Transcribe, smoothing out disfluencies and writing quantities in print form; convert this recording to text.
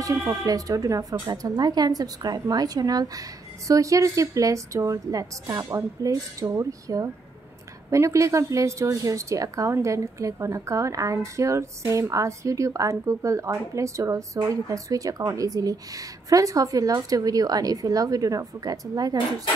For Play Store, do not forget to like and subscribe my channel. So here is the Play Store. Let's tap on Play Store here. When you click on Play Store, here's the account, then click on account, and here same as YouTube and Google on Play Store also, you can switch account easily. Friends, hope you love the video, and if you love it, do not forget to like and subscribe.